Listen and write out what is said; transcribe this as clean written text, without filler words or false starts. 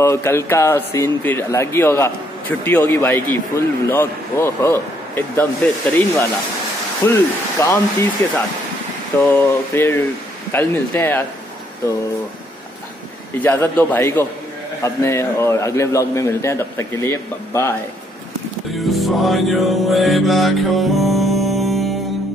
कल का सीन फिर अलग ही होगा, छुट्टी होगी भाई की, फुल व्लॉग, ओहो एकदम बेहतरीन वाला, फुल काम चीज़ के साथ। तो फिर कल मिलते हैं यार, तो इजाज़त दो भाई को अपने, और अगले व्लॉग में मिलते हैं, तब तक के लिए bye. You find your way back home.